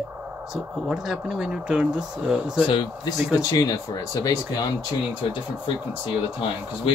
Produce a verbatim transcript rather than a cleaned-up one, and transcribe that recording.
So what is happening when you turn this? Uh, so, so this is the tuner for it. So basically, Okay. I'm tuning to a different frequency all the time because we.